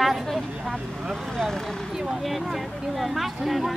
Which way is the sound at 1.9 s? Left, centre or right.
Centre.